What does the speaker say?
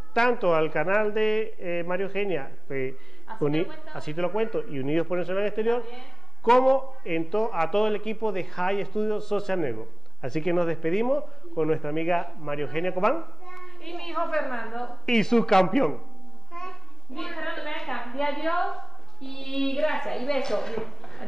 Tanto al canal de María Eugenia, Así te lo cuento, y Unidos por Venezuela en el Exterior, como a todo el equipo de High Studio Social Network. Así que nos despedimos con nuestra amiga María Eugenia Cobán. Y mi hijo Fernando. Y su campeón. Fernando, ven acá. Di adiós y gracias. Y beso.